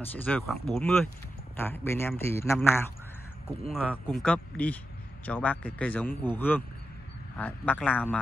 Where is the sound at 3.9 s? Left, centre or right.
Centre.